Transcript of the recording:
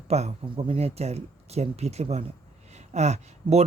เปล่า ผมก็ไม่แน่ใจเขียนผิดหรือเปล่าเนี่ย บน